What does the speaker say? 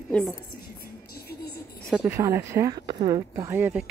Mais bon, ça peut faire l'affaire. Pareil avec.